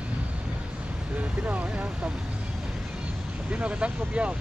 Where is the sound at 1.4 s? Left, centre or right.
Right.